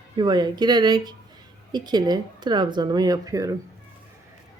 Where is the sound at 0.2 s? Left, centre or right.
Centre.